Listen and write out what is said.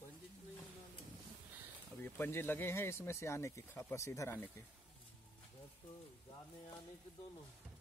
अब ये पंजे लगे हैं इसमें से आने के, खापा से इधर आने के। तो जाने आने के दोनों।